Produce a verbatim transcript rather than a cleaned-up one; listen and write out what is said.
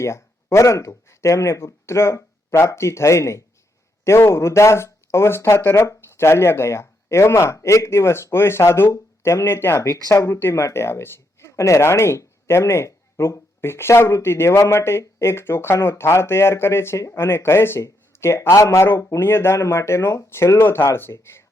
પરંતુ તેમને પુત્ર પ્રાપ્તિ થઈ નહીં. તેઓ વૃદ્ધાવસ્થા તરફ ચાલ્યા ગયા. એવામાં એક દિવસ કોઈ સાધુ તેમને ત્યાં ભિક્ષાવૃત્તિ માટે આવે છે અને રાણી તેમને ભિક્ષાવૃત્તિ દેવા માટે એક ચોખાનો થાળ તૈયાર કરે છે અને કહે છે કે આ મારો પુણ્યદાન માટેનો છેલ્લો થાળ છે.